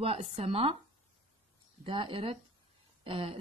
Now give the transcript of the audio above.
السماء، دائرة.